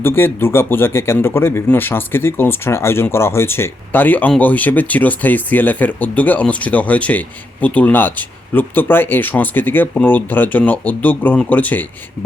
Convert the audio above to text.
উদ্যোগে দুর্গাপূজাকে কেন্দ্র করে বিভিন্ন সাংস্কৃতিক অনুষ্ঠানের আয়োজন করা হয়েছে। তারই অঙ্গ হিসেবে চিরস্থায়ী সিএলএফ এর উদ্যোগে অনুষ্ঠিত হয়েছে পুতুল নাচ। লুপ্তপ্রায় এই সংস্কৃতিকে পুনরুদ্ধারের জন্য উদ্যোগ গ্রহণ করেছে।